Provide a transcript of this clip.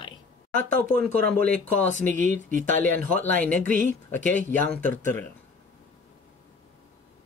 Ataupun korang boleh call sendiri di talian hotline negeri, okey, yang tertera.